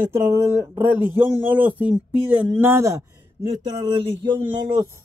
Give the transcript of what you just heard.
Nuestra religión no los impide nada. Nuestra religión no los